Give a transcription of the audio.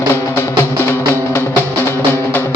(no speech)